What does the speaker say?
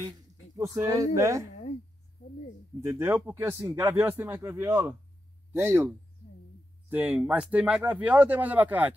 Que você, né? Entendeu? Porque assim, graviola, você tem mais graviola? Tem, Yolo? Tem, mas tem mais graviola ou tem mais abacate?